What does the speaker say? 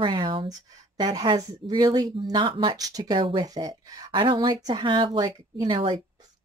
Around that has really not much to go with it. I don't like to have like, you know, like